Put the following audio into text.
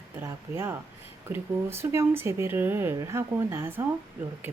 더라고요. 그리고 수경 재배를 하고 나서 이렇게.